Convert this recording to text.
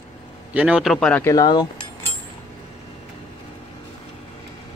Tiene otro para aquel lado.